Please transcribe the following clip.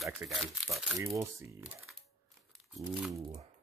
decks again, but we will see. Ooh.